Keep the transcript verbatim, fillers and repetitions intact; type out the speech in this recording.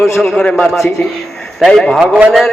কৌশল করে মারছি। তাই ভগবানের।